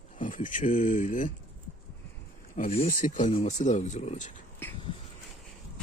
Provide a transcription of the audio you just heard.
Hafif şöyle alıyoruz ki kaynaması daha güzel olacak.